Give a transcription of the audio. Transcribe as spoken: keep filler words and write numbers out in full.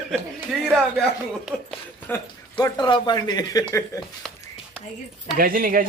తీరా బ్యాగు కొట్టరా బండి. గజని గజని.